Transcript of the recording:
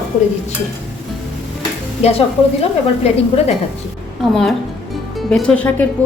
করে দিচ্ছি, gas off করে দিলাম। এবার প্লেটিং করে দেখাচ্ছি। আমার বেথো শাকের।